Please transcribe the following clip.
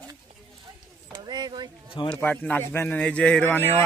झूमर पार्ट नाचবেন এই যে হিরোয়ানিও।